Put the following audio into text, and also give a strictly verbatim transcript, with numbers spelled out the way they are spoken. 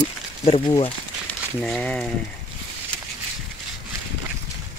Berbuah. Nah.